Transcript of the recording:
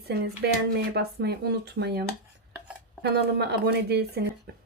Beğenmeye basmayı unutmayın. Kanalıma abone değilseniz.